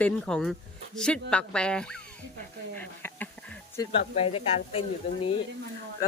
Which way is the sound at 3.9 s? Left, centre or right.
Left.